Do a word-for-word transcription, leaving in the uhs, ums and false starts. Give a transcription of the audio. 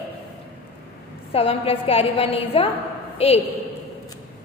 seven plus carry one is a eight.